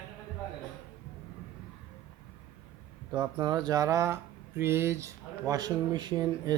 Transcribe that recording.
তো আপনারা যারা fridge, washing machine,